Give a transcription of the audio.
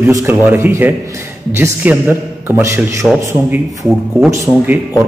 Introduce करवा रही है, जिसके अंदर कमर्शियल शॉप्स होंगी, फूड कोर्ट्स होंगे और।